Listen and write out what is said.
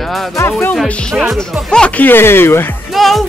That film was shit. Fuck you! No.